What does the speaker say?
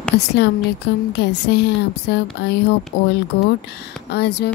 अस्सलाम वालेकुम, कैसे हैं आप सब? I hope all good. आज मैं